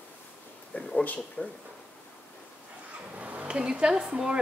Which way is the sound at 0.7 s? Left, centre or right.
Left.